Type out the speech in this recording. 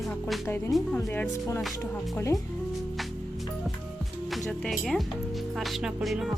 ಹಾಕ್ಕೊಳ್ತಾ ಇದ್ದೀನಿ. ಒಂದು 2 ಸ್ಪೂನ್ ಅಷ್ಟು ಹಾಕ್ಕೊಳ್ಳಿ. ಜೊತೆಗೆ ಅರಿಶಿನ ಪುಡಿನೂ.